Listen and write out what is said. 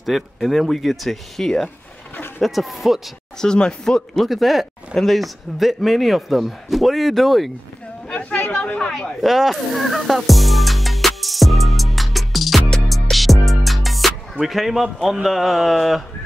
Step, and then we get to here. That's a foot. This is my foot. Look at that. And there's that many of them. What are you doing? We came up on the